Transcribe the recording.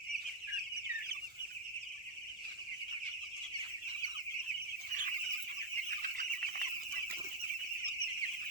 (no speech)